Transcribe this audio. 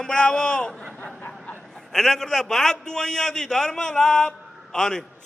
સંભળાવો. એના કરતા ભાગ તું અહીંયાથી, ધર્મ લાભ અને.